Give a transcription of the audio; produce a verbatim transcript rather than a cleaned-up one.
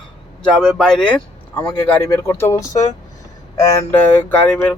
যাবে বাইরে, আমাকে গাড়ি বের করতে বলছে। অ্যান্ড গাড়ি বের।